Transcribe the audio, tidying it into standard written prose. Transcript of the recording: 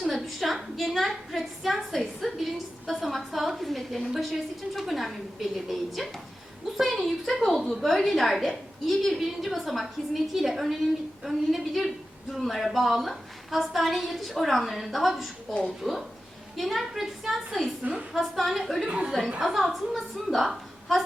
Düşen genel pratisyen sayısı birinci basamak sağlık hizmetlerinin başarısı için çok önemli bir belirleyici. Bu sayının yüksek olduğu bölgelerde iyi bir birinci basamak hizmetiyle önlenebilir durumlara bağlı hastaneye yatış oranlarının daha düşük olduğu, genel pratisyen sayısının hastane ölüm hızlarının azaltılmasında.